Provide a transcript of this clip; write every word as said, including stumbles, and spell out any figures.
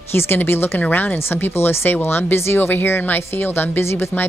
He's gonna be looking around, and some people will say, well, I'm busy over here in my field. I'm busy with my